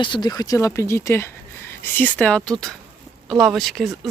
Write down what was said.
Я сюди хотіла підійти сісти, а тут лавочки.